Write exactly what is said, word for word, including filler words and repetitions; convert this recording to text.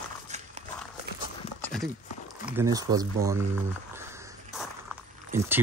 I think Ganesh was born in.